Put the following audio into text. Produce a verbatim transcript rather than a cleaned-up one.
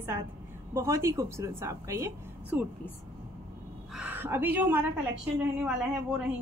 साथ बहुत ही खूबसूरत सा आपका ये सूट पीस। अभी जो हमारा कलेक्शन रहने वाला है वो रहेंगे।